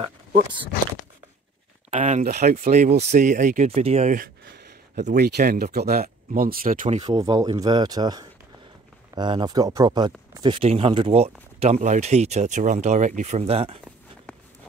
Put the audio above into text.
Whoops. And hopefully we'll see a good video at the weekend. I've got that monster 24 volt inverter, and I've got a proper 1500 watt dump load heater to run directly from that.